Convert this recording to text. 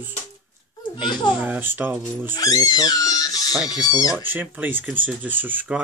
Star Wars vehicle. Thank you for watching. Please consider subscribing.